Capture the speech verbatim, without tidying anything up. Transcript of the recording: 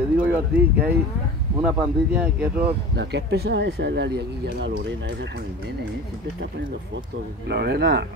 Te digo yo a ti que hay una pandilla que eso. La que es pesada esa es la Liaguilla, la Lorena, esa con el nene, ¿eh? Siempre está poniendo fotos. Lorena.